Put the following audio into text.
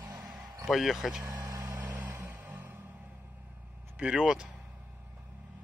Поехать вперед.